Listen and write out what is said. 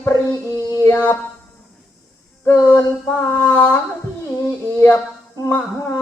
เปรียบ เกินฟ้าเทียบมหา